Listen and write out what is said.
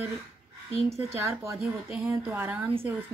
3 से 4 पौधे होते हैं तो आराम से उसमें।